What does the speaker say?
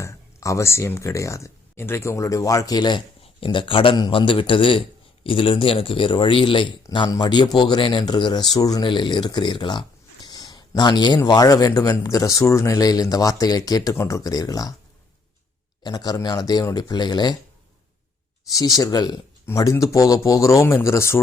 அவசியம் கிடையாது. இன்றைக்கு உங்களுடைய வாழ்க்கையில் இந்த கடன் வந்துவிட்டது, இதிலிருந்து எனக்கு வேறு வழி இல்லை, நான் மடிய போகிறேன் என்கிற சூழ்நிலையில் இருக்கிறீர்களா? நான் ஏன் வாழ வேண்டும் என்கிற சூழ்நிலையில் இந்த வார்த்தைகளை கேட்டுக்கொண்டிருக்கிறீர்களா? எனக்கு அருமையான தேவனுடைய பிள்ளைகளே, சீஷர்கள் மடிந்து போக போகிறோம் என்கிற.